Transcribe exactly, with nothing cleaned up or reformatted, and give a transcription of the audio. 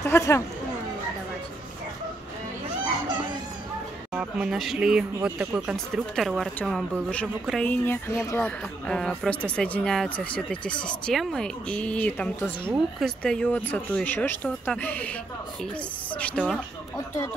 Что там? Так, мы нашли вот такой конструктор. У Артема был уже в Украине. Не было такого. Просто соединяются все эти системы, и там то звук издается, то еще что-то. И что? Вот это.